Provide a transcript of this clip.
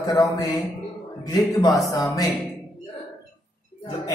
कर रहा हूं मैं ग्रीक भाषा में जो।